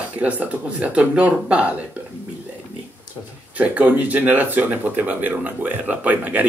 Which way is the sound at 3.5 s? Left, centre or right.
Centre.